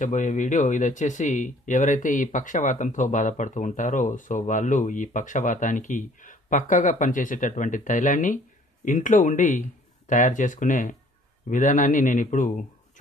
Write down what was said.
బోయే video ఇది వచ్చేసి ఎవరైతే ఈ పక్షవాతంతో బాధపడుతూ ఉంటారో సో వాళ్ళు ఈ పక్షవాతానికి పక్కగా పనిచేసేటటువంటి తైలాన్ని ఇంట్లో ఉండి తయారు చేసుకునే విధానాన్ని నేను ఇప్పుడు.